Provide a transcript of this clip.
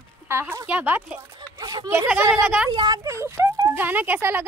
क्या बात है, कैसा गाना लगा? गाना कैसा लगा?